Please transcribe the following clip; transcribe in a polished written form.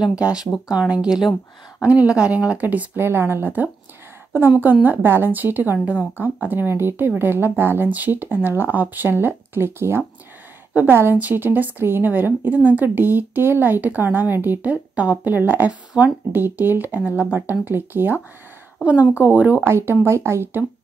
Cash book ആണെങ്കിലും അങ്ങനെയുള്ള കാര്യങ്ങളൊക്കെ ഡിസ്പ്ലേയിലാണുള്ളത്. അപ്പോൾ നമുക്കൊന്ന് ബാലൻസ് ഷീറ്റ് കണ്ടു നോക്കാം. അതിന് വേണ്ടിയിട്ട് ഇവിടെയുള്ള ബാലൻസ് ഷീറ്റ് എന്നുള്ള ഓപ്ഷനിൽ ക്ലിക്ക് ചെയ്യാം. ഇപ്പോൾ ബാലൻസ് ഷീറ്റിന്റെ സ്ക്രീന് വരും. ഇത് നിങ്ങൾക്ക് ഡീറ്റെയിൽ ആയിട്ട് കാണാൻ വേണ്ടിയിട്ട് ടോപ്പിലുള്ള F1 detailed എന്നുള്ള ബട്ടൺ ക്ലിക്ക് ചെയ്യുക. അപ്പോൾ നമുക്ക് ഓരോ item by item